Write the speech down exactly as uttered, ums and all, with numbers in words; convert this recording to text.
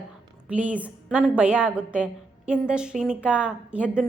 Please, ನನಗೆ ಭಯ ಆಗುತ್ತೆ ಎಂದ ಶ್ರೀನಿಕಾ ಎದ್ದು.